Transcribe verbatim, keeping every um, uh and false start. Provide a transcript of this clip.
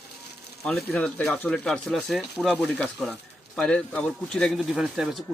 Only তিন হাজার টাকা। আঁচলের টার্সেল আছে, পুরা বডি কাজ করা। বাইরে আবার কুচিটা কিন্তু ডিফারেন্স টাইপ আছে।